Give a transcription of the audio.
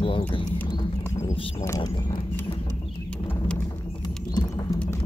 Logan. A little small, but.